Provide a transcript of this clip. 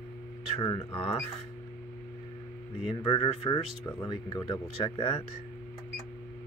Turn off the inverter first, but then we can go double check that.